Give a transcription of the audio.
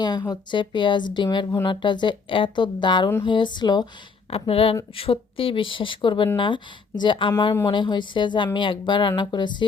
হচ্ছে পেঁয়াজ ডিমের ভুনাটা যে এত দারুণ হয়েছিল, আপনারা সত্যি বিশ্বাস করবেন না যে আমার মনে হয়েছে যে আমি একবার রান্না করেছি।